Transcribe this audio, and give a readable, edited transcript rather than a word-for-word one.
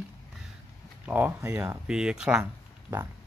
ល្អហើយវាខ្លាំងបាទ។